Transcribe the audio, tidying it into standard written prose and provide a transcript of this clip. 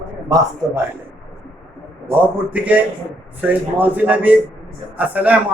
বাস্তবায়নে। ভবাপুর থেকে সৈয়দ মহসিন হাবিব, আসসালামু।